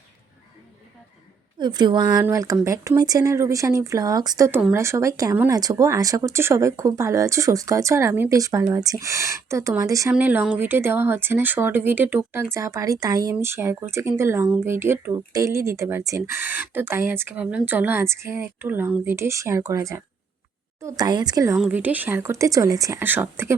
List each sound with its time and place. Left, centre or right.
1.5 s speech: centre